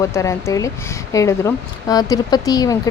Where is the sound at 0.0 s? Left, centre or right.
Centre.